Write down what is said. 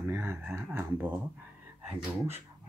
Met en bas, à gauche.